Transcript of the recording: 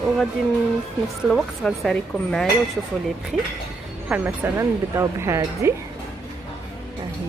وغادي في نفس الوقت غنساريكم معايا وتشوفوا les prix. بحال مثلا نبداو بهادي، ها.